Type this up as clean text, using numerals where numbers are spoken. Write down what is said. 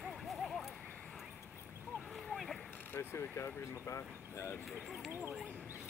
I see the guy in the back. Yeah, that's it.